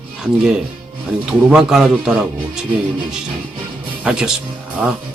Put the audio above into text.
한 게 아니고 도로만 깔아줬다라고 최병현 시장이 밝혔습니다.